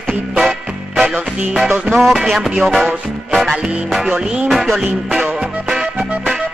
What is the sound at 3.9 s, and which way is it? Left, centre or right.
Music, centre.